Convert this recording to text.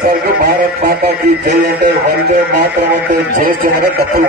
భారత్ మాతాకి జై అంటే వందే మాతరం అంటే జై అంటే డప్పులు.